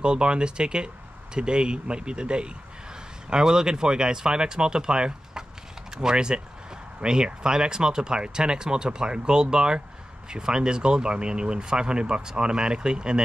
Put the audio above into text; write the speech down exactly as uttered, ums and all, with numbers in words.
Gold bar on this ticket. Today might be the day. All right, we're looking for it, guys. five X multiplier. Where is it? Right here. five X multiplier, ten X multiplier, gold bar. If you find this gold bar, man, you win five hundred bucks automatically. And then